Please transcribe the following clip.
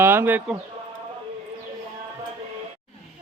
Gay ko.